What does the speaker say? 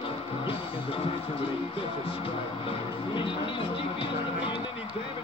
Getting his attention with a vicious strike. He didn't need a GPS to find any damage.